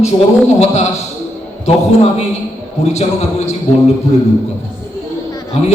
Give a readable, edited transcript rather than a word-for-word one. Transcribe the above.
চরম হতাশ, তখন আমি পরিচালনা করেছি বল্লভপুরের রূপকথা। আমি।